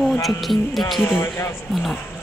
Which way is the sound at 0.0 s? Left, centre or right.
Centre.